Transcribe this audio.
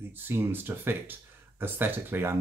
It seems to fit aesthetically and